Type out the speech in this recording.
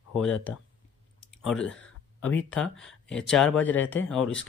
हो जाता। और अभी था 4 बज रहे थे और इस।